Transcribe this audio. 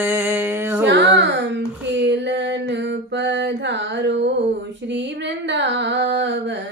श्याम खेलन पधारो श्री वृंदावन।